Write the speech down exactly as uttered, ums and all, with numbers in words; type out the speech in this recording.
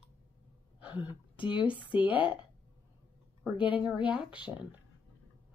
Do you see it? We're getting a reaction.